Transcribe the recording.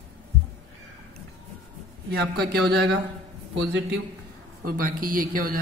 ये आपका क्या हो जाएगा पॉजिटिव, और बाकी ये क्या हो जाएगा।